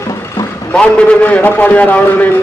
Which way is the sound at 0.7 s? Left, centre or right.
Centre.